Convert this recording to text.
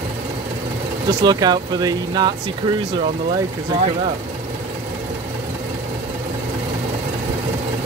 Just look out for the Nazi cruiser on the lake as we come out.